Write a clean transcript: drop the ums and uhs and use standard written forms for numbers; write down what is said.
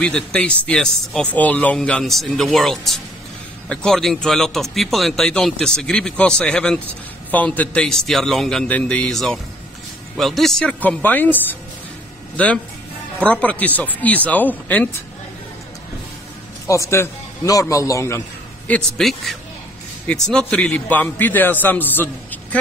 Be the tastiest of all longans in the world, according to a lot of people, and I don't disagree because I haven't found a tastier longan than the Isao. Well, this here combines the properties of Isao and of the normal longan. It's big, it's not really bumpy, there are some